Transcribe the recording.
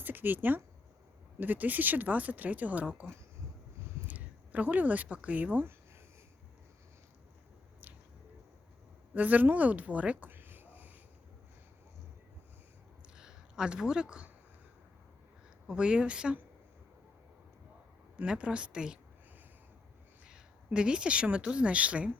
Квітня 2023 року. Прогулювалась по Києву, зазирнула у дворик, а дворик виявився непростий. Дивіться, що ми тут знайшли.